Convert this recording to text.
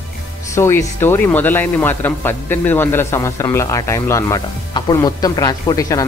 So ఈ story మొదలైంది మాత్రం 1800 సంవత్సరంలో ఆ టైంలో అనమాట. అప్పుడు మొత్తం ట్రాన్స్పోర్టేషన్.